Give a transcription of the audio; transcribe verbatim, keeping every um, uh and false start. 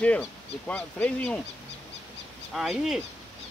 De quatro, três em um. Aí.